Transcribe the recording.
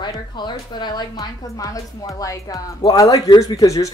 Brighter colors, but I like mine because mine looks more like, Well, I like yours because yours